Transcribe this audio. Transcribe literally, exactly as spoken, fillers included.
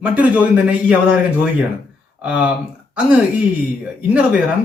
മറ്റൊരു ചോദ്യം തന്നെ ഈ അവതാരകൻ ചോദിക്കുകയാണ്, ആ, അങ്ങ് ഈ ഇന്നർ വെയർ.